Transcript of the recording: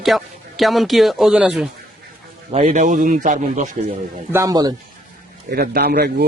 কেমন কি ওজন আসবে? ভাই, এটা ওজন 4 মণ 10 কেজি হবে ভাই। দাম বলেন। এটার দাম রাখবো।